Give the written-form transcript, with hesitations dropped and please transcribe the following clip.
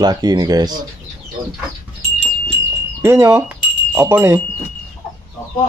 Lagi ini, guys. Iya nyo, apa nih? Apa?